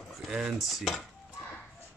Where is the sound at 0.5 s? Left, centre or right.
Centre.